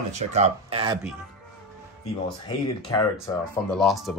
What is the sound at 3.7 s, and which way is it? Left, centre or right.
Speech, centre.